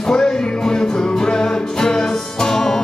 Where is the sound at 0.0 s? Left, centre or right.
Centre.